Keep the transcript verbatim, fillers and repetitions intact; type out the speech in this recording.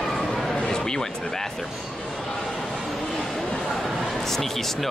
Is we went to the bathroom. Sneaky snow.